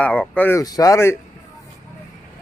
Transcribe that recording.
ഒക്കെ ഒരു ഉഷാറ്.